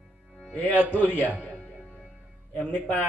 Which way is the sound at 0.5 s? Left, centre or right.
Left.